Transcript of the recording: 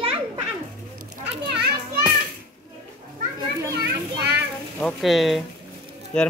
Oke. Biar.